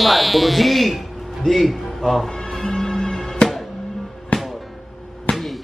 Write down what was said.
Puro D. D. Oh. 5, 4, 3.